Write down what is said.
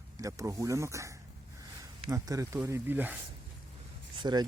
Для прогулянок на території біля середньої.